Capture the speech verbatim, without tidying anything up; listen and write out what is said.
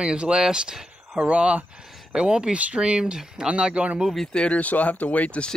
His last hurrah. It won't be streamed. I'm not going to movie theaters, so I'll have to wait to see.